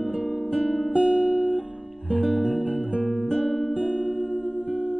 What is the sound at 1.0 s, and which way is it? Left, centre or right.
Guitar, centre.